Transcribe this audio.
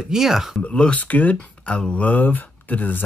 Yeah, looks good. I love the design.